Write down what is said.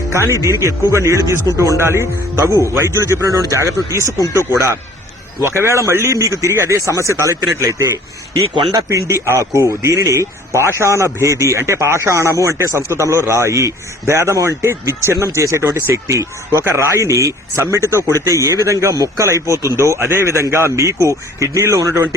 కానీ దీనికి ఎక్కువగా నీళ్లు తీసుకుంటూ ఉండాలి. తగు వైద్యులు చెప్పినటువంటి జాగ్రత్తలు తీసుకుంటూ కూడా ఒకవేళ మళ్ళీ మీకు తిరిగి అదే సమస్య తలెత్తినట్లయితే ఈ కొండపిండి ఆకు, దీనిని పాషాణ భేది అంటే పాషాణము అంటే సంస్కృతంలో రాయి, భేదము అంటే విచ్ఛిన్నం చేసేటువంటి శక్తి. ఒక రాయిని సమ్మెటితో కొడితే ఏ విధంగా ముక్కలైపోతుందో అదే విధంగా మీకు కిడ్నీలో ఉన్నటువంటి